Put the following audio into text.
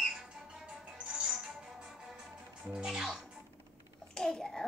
Kakao.